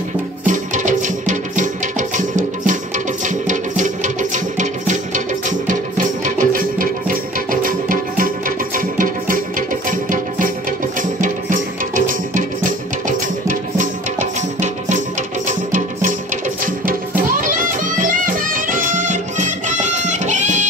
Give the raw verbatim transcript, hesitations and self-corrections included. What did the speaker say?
(no speech)